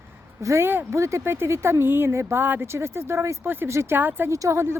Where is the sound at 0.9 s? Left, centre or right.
Right.